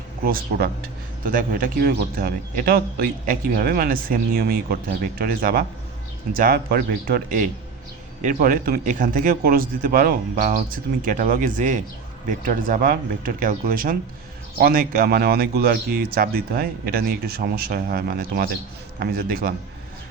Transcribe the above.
Cross product. তো দেখো এটা কীভাবে করতে হবে, এটাও ওই একইভাবে মানে সেম নিয়মেই করতে হবে। ভেক্টরে যাবা, যাওয়ার পর ভেক্টর এ, এরপরে তুমি এখান থেকেও ক্রস দিতে পারো, বা হচ্ছে তুমি ক্যাটালগে যেয়ে ভেক্টরে যাবা, ভেক্টর ক্যালকুলেশন, অনেক মানে অনেকগুলো আর কি চাপ দিতে হয়, এটা নিয়ে একটু সমস্যা হয় মানে তোমাদের, আমি যা দেখলাম।